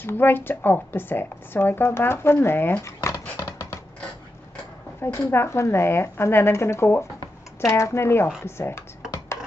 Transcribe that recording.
Right opposite. So I got that one there. If I do that one there, and then I'm going to go diagonally opposite.